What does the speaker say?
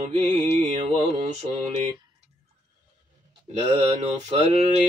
به ورسله لا نفرق.